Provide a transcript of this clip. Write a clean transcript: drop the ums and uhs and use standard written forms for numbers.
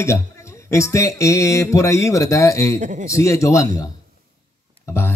Por ahí, ¿verdad? Sí, es Giovanni, ¿va? Va.